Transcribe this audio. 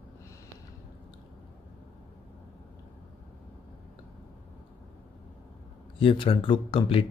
ये front look complete.